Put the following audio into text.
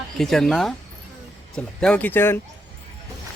Kitchen ना, चला त्या किचन.